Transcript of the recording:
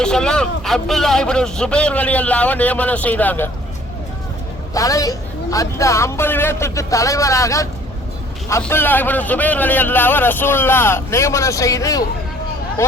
வஸல்லம் அப்துல்லாஹ் இப்னு ஜுபைர் ரலியல்லாஹு நியமனம் செய்தாங்க. அந்த 50 பேர்த்துக்கு தலைவராக அப்துல்லாஹ் இப்னு ஜுபைர் ரலியல்லாஹு ரசூலுல்லாஹ் நியமனம் செய்து.